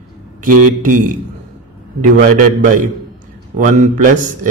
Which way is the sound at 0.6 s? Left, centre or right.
Right.